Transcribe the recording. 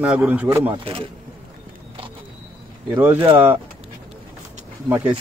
నా గురించి కూడా మాట్లాడారు. ఈరోజు మాకు.